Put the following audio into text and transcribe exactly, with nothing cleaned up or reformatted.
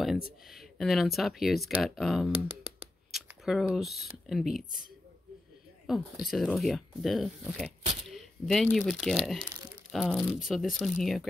Buttons. And then on top here, it's got um, pearls and beads. Oh, it says it all here. Duh. Okay. Then you would get, um, so this one here,